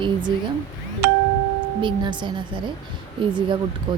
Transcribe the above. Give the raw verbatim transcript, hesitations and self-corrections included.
ఈజీగా బిగినర్స్ అయినా సరే ఈజీగా కుట్టుకోవచ్చు.